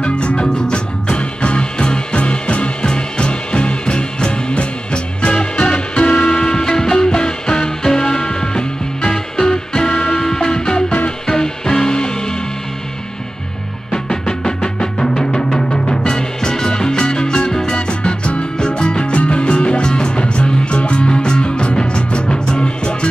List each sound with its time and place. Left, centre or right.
0.0 s music: left
6.3 s music: centre
13.9 s music: centre